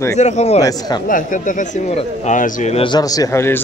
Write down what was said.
زير اخو مراد. الله يسخر. الله يحفظك السي مراد. زين جر شي حولي.